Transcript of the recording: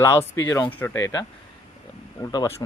Blouse পিসের অংশটা এটা উল্টা পাশ।